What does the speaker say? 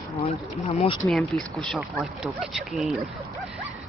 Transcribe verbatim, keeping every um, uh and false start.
Na most milyen piszkosak vagytok, kicsikeim.